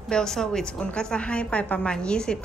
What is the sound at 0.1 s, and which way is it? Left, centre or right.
A woman's voice, centre.